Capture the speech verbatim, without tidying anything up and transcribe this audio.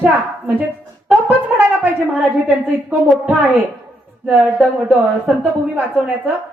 म्हणजे तपच म्हणायला पाहिजे महाराज, हे त्यांचं इतकं मोठं आहे ड- ड- संतभूमी वाचवण्याचं.